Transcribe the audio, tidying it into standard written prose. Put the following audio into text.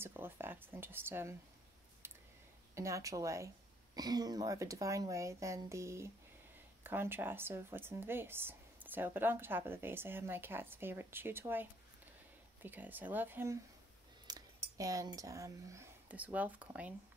Musical effect than just a natural way, more of a divine way than the contrast of what's in the vase. So, but on top of the vase, I have my cat's favorite chew toy because I love him, and this wealth coin.